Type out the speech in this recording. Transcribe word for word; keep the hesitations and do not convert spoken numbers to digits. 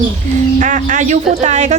อาอายุผู้ตายก็